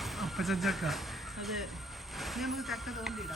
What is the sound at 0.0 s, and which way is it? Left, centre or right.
Speech, centre.